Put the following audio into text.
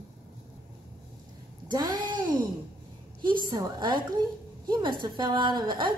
Dang, he's so ugly. He must have fell out of an